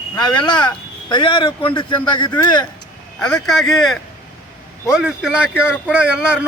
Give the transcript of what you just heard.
ನಾವೆಲ್ಲ ತಯಾರು ಕೊಂಡು ಚೆಂದಾಗಿದ್ವಿ. ಅದಕ್ಕಾಗಿ ಪೊಲೀಸ್ ಇಲಾಖೆಯವರು ಕೂಡ ಎಲ್ಲರನ್ನು.